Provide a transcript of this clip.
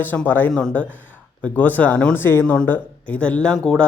പറയുന്നുണ്ട്, big boss announce ചെയ്യുന്നുണ്ട്. ഇതെല്ലാം കൂടാതെ.